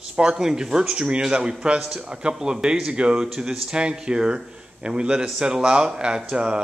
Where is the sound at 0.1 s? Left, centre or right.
Right.